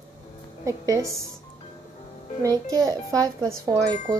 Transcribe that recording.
Like this. Make it 5 plus 4 equals